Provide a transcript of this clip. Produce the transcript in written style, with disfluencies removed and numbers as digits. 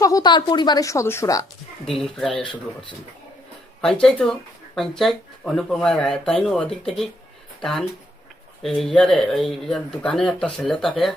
সহ তার পরিবারের সদস্যরা। দিলীপ রায় শুরু করছেন। পঞ্চায়েত অনুপমা রায় তাইনও ওদিক থেকে তান এই ইয়ারে এই দোকানে একটা ছেলে থাকে।